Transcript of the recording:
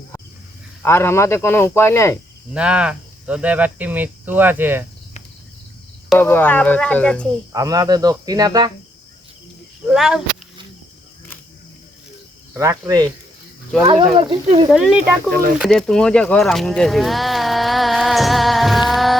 আর আমাদের কোনো উপায় নেই। না, তোদের বাড়ি মৃত্যু আছে। বাবা, আমরা চলে। যাচ্ছি। আমাদের দক্ষিণাটা রাখ রে। চল। চললি ঠাকুর। যে তুমিও যে ঘর, আমি যে ঘর।